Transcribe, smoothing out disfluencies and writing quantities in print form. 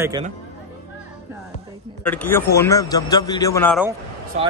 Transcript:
है ना। लड़की के फोन में जब जब वीडियो बना रहा हूँ।